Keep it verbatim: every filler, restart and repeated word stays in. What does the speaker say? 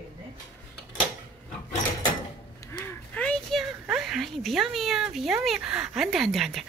아이 귀여워. 아이 위험해요, 위험해요. 안돼, 안돼, 안돼.